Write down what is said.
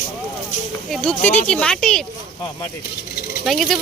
এই ধূপতি কি মাটির? হ্যাঁ, মাটির। ভেঙে।